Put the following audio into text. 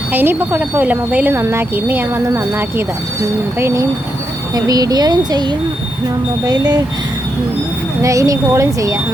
ഇനിയിപ്പോൾ കുഴപ്പമില്ല, മൊബൈൽ നന്നാക്കി. ഇന്ന് ഞാൻ വന്ന് നന്നാക്കിയതാണ്. അപ്പോൾ ഇനിയും വീഡിയോയും ചെയ്യും, മൊബൈൽ ഇനി കോളും ചെയ്യാം.